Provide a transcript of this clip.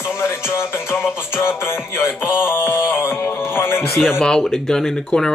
Somnar i trappen, kramar på strappen, jag är van. You see Haval with the gun in the corner.